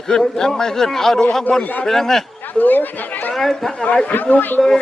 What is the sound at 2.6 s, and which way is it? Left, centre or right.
Speech, left.